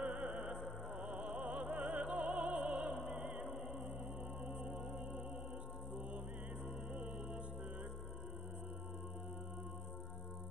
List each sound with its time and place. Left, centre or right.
0.2 s music: right
1.1 s music: right
1.4 s opera: right
3.1 s music: centre
4.5 s music: centre